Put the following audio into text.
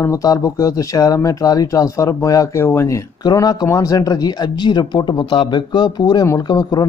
مطالبو ڪيو ته شهر ۾ ٽرالي ٽرانسفارمر مهيا ڪيو وڃي. Corona command centre جي اڄ جي رپورٽ مطابق پوري ملڪ ۾ ڪرونا.